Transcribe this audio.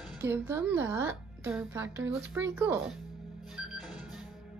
Give them that. Their factory looks pretty cool.